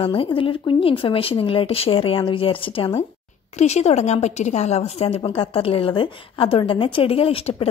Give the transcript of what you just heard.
ഇതിലൊരു കുഞ്ഞ് ഇൻഫർമേഷൻ നിങ്ങളായിട്ട് ഷെയർ ചെയ്യാമെന്ന് വിചാരിച്ചിട്ടാണ്. കൃഷി തുടങ്ങാൻ പറ്റിയൊരു കാലാവസ്ഥയാണ് ഇപ്പം ഖത്തറിലുള്ളത്. അതുകൊണ്ട് തന്നെ ചെടികൾ ഇഷ്ടപ്പെടുന്ന